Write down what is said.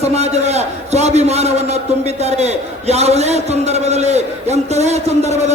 ಸಮಾಜದ ಸ್ವಾಭಿಮಾನವನ್ನ ತುಂಬಿದ್ದಾರೆ. ಯಾವುದೇ ಸಂದರ್ಭದಲ್ಲಿ, ಎಂಥದೇ ಸಂದರ್ಭದಲ್ಲಿ.